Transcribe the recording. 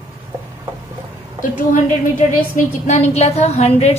तो 200 metre race में कितना निकला था? 100।